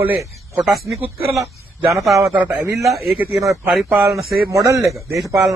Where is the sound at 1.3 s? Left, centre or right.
Right.